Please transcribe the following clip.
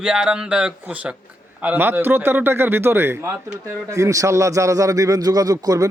আরামদায়ক পোশাক, মাত্র 13 টাকার ভিতরে। মাত্র 13 টাকা। ইনশাল্লাহ যারা যারা নেবেন যোগাযোগ করবেন।